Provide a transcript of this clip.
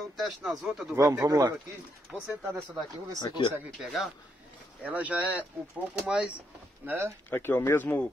Um teste nas outras, do Vamos lá. Aqui. Vou sentar nessa daqui, vamos ver se você consegue me pegar. Ela já é um pouco mais, né? Aqui, ó, o mesmo.